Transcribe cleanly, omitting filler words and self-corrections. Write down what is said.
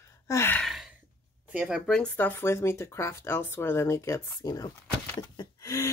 See, if I bring stuff with me to craft elsewhere, then it gets, you know.